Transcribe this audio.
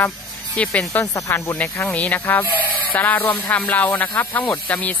ที่เป็นต้นสะพานบุญในครั้งนี้นะครับศาลารวมธรรมเรานะครับ ทั้งหมดจะมี